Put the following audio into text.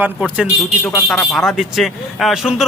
করছেন, দুটি দোকান তারা ভাড়া দিচ্ছে। সুন্দর।